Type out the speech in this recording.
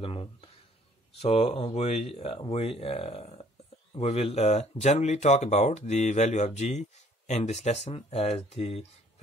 The moon. So we will generally talk about the value of g in this lesson as the